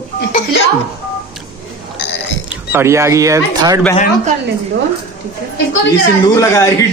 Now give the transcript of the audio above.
और ये आ गई है थर्ड बहन। कर ले दो, ठीक है। इसको भी ये सिंदूर लगा रही।